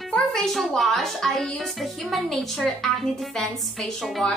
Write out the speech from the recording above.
For facial wash, I use the Human Nature Acne Defense Facial Wash.